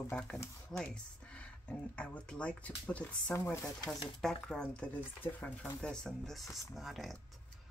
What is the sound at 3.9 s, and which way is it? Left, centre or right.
Speech, centre.